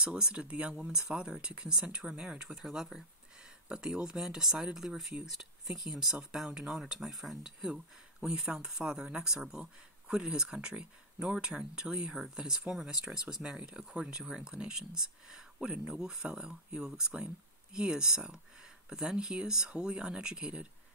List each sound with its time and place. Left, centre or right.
0.0 s speech: centre